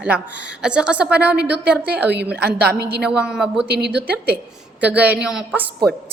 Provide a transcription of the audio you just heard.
Lang. At saka sa panahon ni Duterte, ay, ang daming ginawang mabuti ni Duterte. Kagaya niyong passport.